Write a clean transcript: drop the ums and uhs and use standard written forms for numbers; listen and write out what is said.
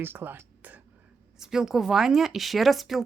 Спілкування і ще раз спілкування.